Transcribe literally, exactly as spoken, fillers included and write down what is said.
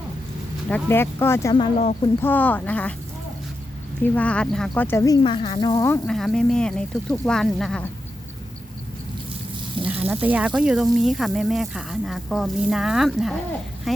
ดักแดกก็จะมารอคุณพ่อนะคะ พี่วาดนะคะก็จะวิ่งมาหาน้องนะคะ แม่ๆในทุกๆวันนะคะ นี่นะคะนัตยาก็อยู่ตรงนี้ค่ะแม่ๆค่ะนะก็มีน้ำนะคะให้